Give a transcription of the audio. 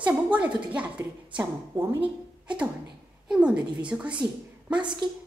Siamo uguali a tutti gli altri, siamo uomini e donne. Il mondo è diviso così, maschi.